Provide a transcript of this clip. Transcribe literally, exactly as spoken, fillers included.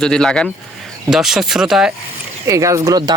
যদি লাগান। দর্শক শ্রোতা, এই গাছগুলোর দাম।